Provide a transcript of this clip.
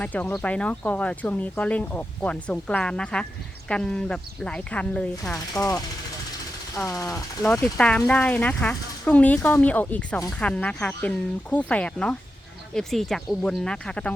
มาจองรถไว้เนาะก็ช่วงนี้ก็เร่งออกก่อนสงกรานต์นะคะ กันแบบหลายคันเลยค่ะ ก็ รอติดตามได้นะคะ พรุ่งนี้ก็มีออกอีก 2 คันนะคะ เป็นคู่แฝดเนาะ FC จากอุบลนะคะ ก็ต้อง